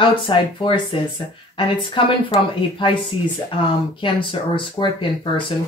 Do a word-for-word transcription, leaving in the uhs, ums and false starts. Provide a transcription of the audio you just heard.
Outside forces, and it's coming from a Pisces, um, Cancer, or Scorpion person.